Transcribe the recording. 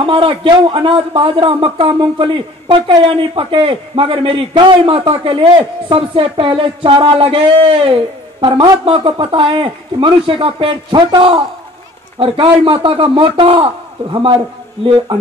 हमारा गेहूं, अनाज, बाजरा, मक्का, मूंगफली पके या नहीं पके, मगर मेरी गाय माता के लिए सबसे पहले चारा लगे। परमात्मा को पता है कि मनुष्य का पेट छोटा और गाय माता का मोटा, तो हमारे लिए।